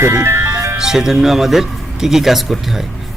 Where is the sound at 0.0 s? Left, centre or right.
Right.